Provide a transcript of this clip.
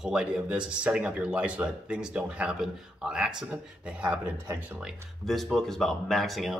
Whole idea of this is setting up your life so that things don't happen on accident, they happen intentionally. This book is about maxing out.